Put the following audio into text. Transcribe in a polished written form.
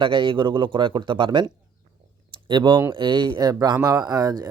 টাকায় এই গরুগুলো ক্রয় করতে পারবেন। এবং এই ব্রাহ্মা।